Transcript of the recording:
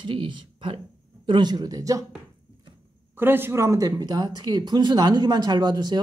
7이 28. 이런 식으로 되죠. 그런 식으로 하면 됩니다. 특히 분수 나누기만 잘 봐두세요.